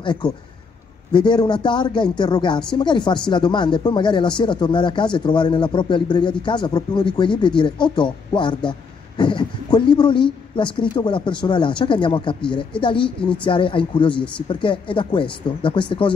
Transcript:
Ecco, vedere una targa, interrogarsi, magari farsi la domanda e poi magari alla sera tornare a casa e trovare nella propria libreria di casa proprio uno di quei libri e dire: oh toh, guarda, quel libro lì l'ha scritto quella persona là, cioè che andiamo a capire, e da lì iniziare a incuriosirsi, perché è da questo, da queste cose.